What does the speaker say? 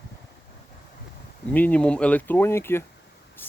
Мінімум електроніки.